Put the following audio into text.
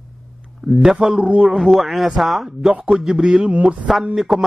Defal ruuxu Iisaa, jox ko Jibril mu sànni ko.